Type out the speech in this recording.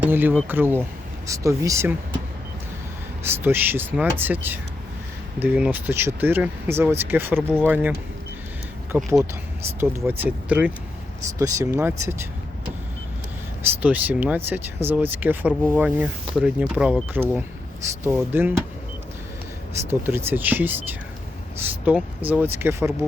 Ліве крило 108, 116, 94 заводське фарбування, капот 123, 117, 117 заводське фарбування, переднє праве крило 101, 136, 100 заводське фарбування.